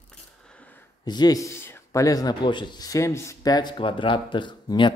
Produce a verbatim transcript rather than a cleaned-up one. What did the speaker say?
Здесь полезная площадь семьдесят пять квадратных метров.